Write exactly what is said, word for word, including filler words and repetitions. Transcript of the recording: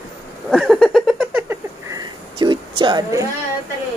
Cucok deh.